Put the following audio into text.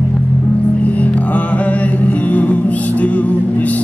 I used to be.